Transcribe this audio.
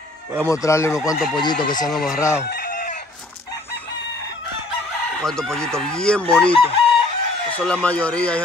Voy a mostrarle unos cuantos pollitos que se han amarrado. Unos cuantos pollitos bien bonitos. Esas son la mayoría. Hay